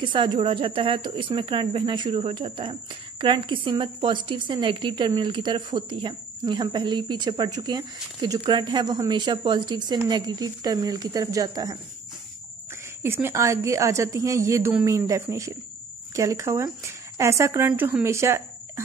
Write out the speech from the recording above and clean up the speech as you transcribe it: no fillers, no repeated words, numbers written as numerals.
के साथ जोड़ा जाता है तो इसमें करंट बहना शुरू हो जाता है। करंट की सिमत पॉजिटिव से नेगेटिव टर्मिनल की तरफ होती है। ये हम पहले ही पीछे पढ़ चुके हैं कि जो करंट है वो हमेशा पॉजिटिव से नेगेटिव टर्मिनल की तरफ जाता है। इसमें आगे आ जाती हैं ये दो मेन डेफिनेशन। क्या लिखा हुआ है? ऐसा करंट जो हमेशा